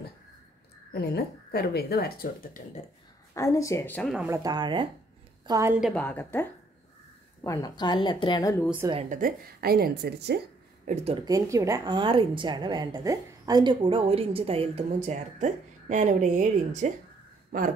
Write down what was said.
അങ്ങനെ ഒന്ന് കർവ് ചെയ്ത് വരച്ചു കൊടുത്തിട്ടുണ്ട്. അതിനുശേഷം നമ്മൾ താഴെ കാലിന്റെ ഭാഗത്ത് വണ്ണം, കാലിന് എത്രയാണോ ലൂസ് വേണ്ടത് അതിനനുസരിച്ച് എടുത്തു കൊടുക്കുക. എനിക്കിവിടെ 6 ഇഞ്ചാണ് വേണ്ടത്. അതിന്റെ കൂടെ 1 ഇഞ്ച് തയ്യൽ തുമ്പും ചേർത്ത് ഞാനിവിടെ 7 ഇഞ്ച് മാർക്ക്.